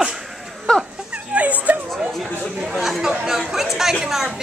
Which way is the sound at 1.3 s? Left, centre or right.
Right.